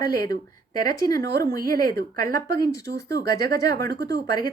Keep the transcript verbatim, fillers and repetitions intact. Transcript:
లేదు. తెరచిన నోరు ముయ్యలేదు. కళ్ళప్పగించి చూస్తూ గజగజ వణుకుతూ పరిగె.